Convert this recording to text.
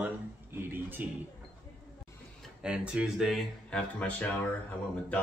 EDT. And Tuesday, after my shower, I went with